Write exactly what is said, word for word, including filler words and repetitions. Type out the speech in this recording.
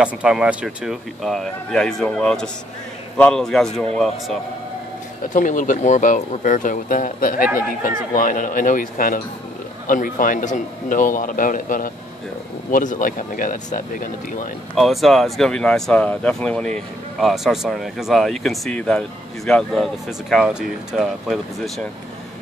Got some time last year too. He, uh, yeah, he's doing well. Just a lot of those guys are doing well. So, uh, tell me a little bit more about Roberto with that, that height in the defensive line. I know, I know he's kind of unrefined, doesn't know a lot about it, but uh, yeah. What is it like having a guy that's that big on the D line? Oh, it's uh, it's gonna be nice. Uh, definitely when he uh, starts learning it, 'cause uh, you can see that he's got the, the physicality to play the position.